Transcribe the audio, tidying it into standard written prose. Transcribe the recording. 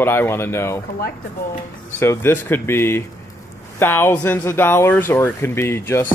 What I want to know. Collectibles. So this could be thousands of dollars, or it can be just